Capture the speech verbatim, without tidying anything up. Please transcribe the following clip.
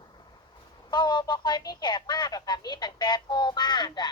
บ่บ่ค่อยมีแขกมาดอกค่ะ มีตั้งแต่โทรมาจ้ะ